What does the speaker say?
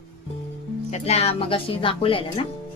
त्यातल्या मगाशी दाखवलेला ना.